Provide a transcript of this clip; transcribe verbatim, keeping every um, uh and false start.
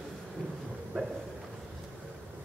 Beh.